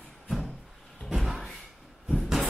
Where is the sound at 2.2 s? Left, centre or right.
Centre.